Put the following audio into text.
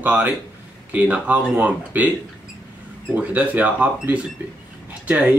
Carré كاينه a moins b وحده فيها a plus b، حتى هي.